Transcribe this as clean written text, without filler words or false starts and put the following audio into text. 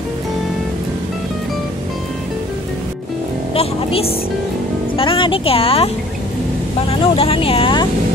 Udah habis. Sekarang adik ya. Bang Nano udahan ya.